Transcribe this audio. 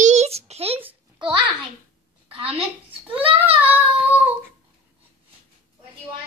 Please subscribe. Comment below. What do you want?